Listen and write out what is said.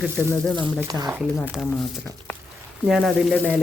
കിട്ടുന്നത് നമ്മുടെ ചാക്കിൽ നട്ടാൽ മാത്രം. ഞാനതിന്റെ മേലെ.